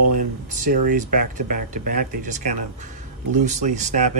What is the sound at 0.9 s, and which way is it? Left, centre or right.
Speech, right.